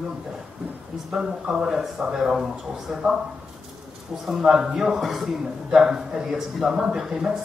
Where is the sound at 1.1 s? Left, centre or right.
Centre.